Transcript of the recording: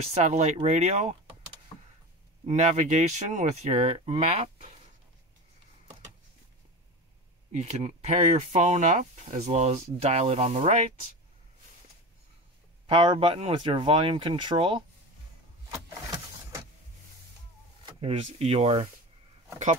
Satellite radio, navigation with your map. You can pair your phone up as well as dial it on the right. Power button with your volume control. Here's your cup.